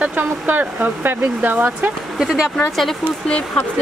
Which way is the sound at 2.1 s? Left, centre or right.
Centre.